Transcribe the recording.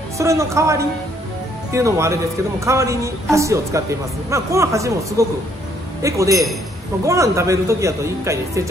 それの代わりっていうのもあれですけども、代わりに箸を使っています。まあ、この箸もすごくエコで、ご飯食べる時だと1回で捨てちゃ